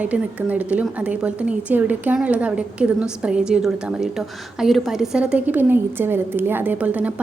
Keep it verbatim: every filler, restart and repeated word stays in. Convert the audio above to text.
ആയിട്ട് നിൽക്കുന്നിടത്തിലും അതേപോലെ തന്നെ ഈച്ച എവിടെയൊക്കെയാണുള്ളത് അവിടെയൊക്കെ ഇതൊന്ന് സ്പ്രേ ചെയ്ത് കൊടുത്താൽ മതി കേട്ടോ. ആ ഒരു പരിസരത്തേക്ക് പിന്നെ ഈച്ച വരത്തില്ല. അതേപോലെ തന്നെ.